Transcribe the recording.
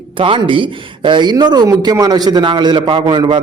தாண்டி இன்னொரு முக்கியமான விஷயத்தை நாங்கள் இதில் பார்க்கணும்.